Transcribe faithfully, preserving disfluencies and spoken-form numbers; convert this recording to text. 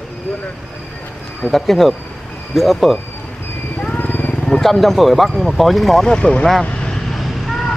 Người ta kết hợp giữa phở một trăm trăm phở ở Bắc, nhưng mà có những món là phở Nam.